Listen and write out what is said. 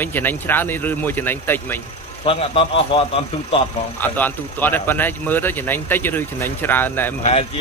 ចំណេញច្រើននេះឬមួយចំណេញតិចមិញ? ខ្លាំងអត់តអស់ អត់តទូទាត់ហ្មង។ អត់តទូទាត់ទេ ប៉ុន្តែមើលទៅចំណេញតិចឬចំណេញច្រើនដែរ? ប្រហែលជា